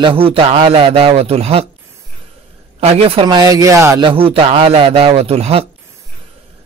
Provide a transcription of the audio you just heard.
लहू तआला दावतुल हक। आगे फरमाया गया लहू तआला दावतुल हक।